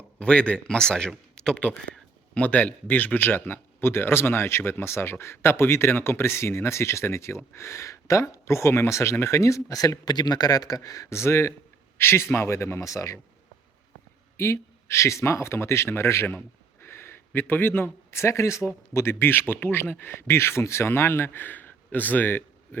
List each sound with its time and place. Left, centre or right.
0.2 s a man's voice: centre; by 13.1 s left
14.3 s a man's voice: left